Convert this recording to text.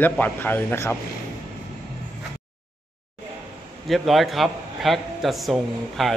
และปลอดภัยนะครับ เรียบร้อยครับแพ็คจะส่งผ่าน